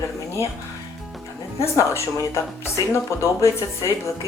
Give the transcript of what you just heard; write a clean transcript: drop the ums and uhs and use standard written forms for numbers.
Мені я не знала, що мені так сильно подобається цей блакитний.